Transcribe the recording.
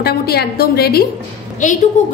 মোটামুটি একদম রেডি। এইটুকু।